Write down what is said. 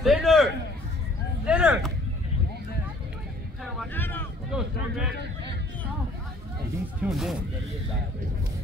Dinner! Dinner! Go, strong man. Hey, he's tuned in.